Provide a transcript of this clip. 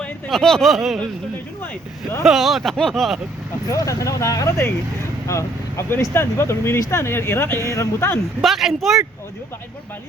Nationwide. Di ba? Oo, tama. Di ba? Saan ako nakakarating? Oh, Afghanistan, di ba? Turkmenistan, Iraq, rambutan. Back and forth. Oh, di ba? Back and forth, Bali.